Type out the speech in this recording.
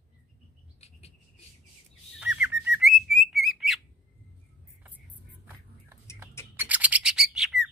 (no speech)